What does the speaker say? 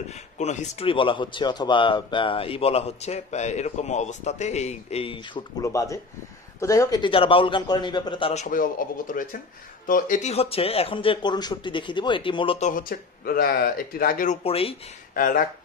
কোনো হিস্টোরি বলা হচ্ছে অথবা বলা হচ্ছে, এরকম অবস্থাতে এই এই সুরগুলো বাজে। তো যাই হোক, এটি যারা বাউল গান করেন এই ব্যাপারে তারা সবাই অবগত রয়েছেন। তো এটি হচ্ছে এখন যে করুণ সুরটি দেখিয়ে দিব, এটি মূলত হচ্ছে একটি রাগের উপরেই, রাগ।